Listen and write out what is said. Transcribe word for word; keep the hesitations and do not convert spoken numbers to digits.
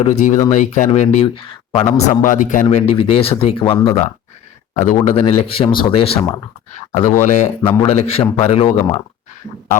ഒരു ജീവിതം നയിക്കാൻ വേണ്ടി, പണം സമ്പാദിക്കാൻ വേണ്ടി വിദേശത്തേക്ക് വന്നതാണ്. അതുകൊണ്ട് തന്നെ ലക്ഷ്യം സ്വദേശമാണ്. അതുപോലെ നമ്മുടെ ലക്ഷ്യം പരലോകമാണ്. ആ.